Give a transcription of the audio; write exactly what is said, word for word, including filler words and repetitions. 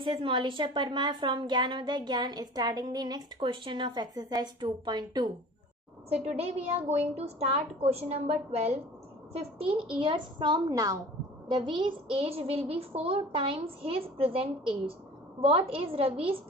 This is Molisha Parmar from Gyanodaya Gyan, starting the next question of exercise two point two. So today we are going to start question number twelve. fifteen years from now, Ravi's age will be four times his present age. What is Ravi's